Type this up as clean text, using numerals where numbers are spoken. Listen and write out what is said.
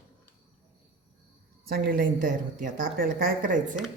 चांगली लाईन तयार होती. आता आपल्याला काय करायचं आहे?